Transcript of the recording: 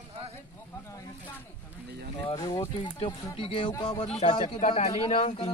अरे वो तो ईंटा फूटी गए हो, काबर निकाल के चार चक्का टाली ना।